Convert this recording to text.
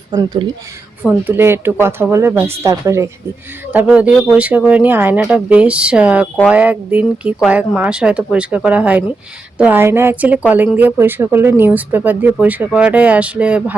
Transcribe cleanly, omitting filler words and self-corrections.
Phone তুলি, phone তুলে একটু কথা বলে ব্যাস তারপরে রেখে দিই। তারপর ওদিকে পরিষ্কার করে নিয়ে আয়নাটা বেশ কয়েকদিন কি কয়েক মাস হয়তো পরিষ্কার করা হয়নি। তো আয়না অ্যাকচুয়ালি কলিং দিয়ে পরিষ্কার করলে নিউজ পেপার দিয়ে পরিষ্কার করাটাই আসলে ভালো।